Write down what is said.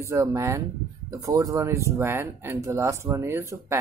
A man, the fourth one is van, and the last one is pan.